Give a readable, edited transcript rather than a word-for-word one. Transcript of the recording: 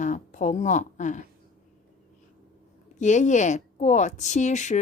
ผมหงอก 爷爷过70。